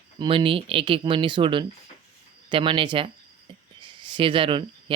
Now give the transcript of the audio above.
मणी एक एक मणी सोडून त्या मण्याच्या शेजारून.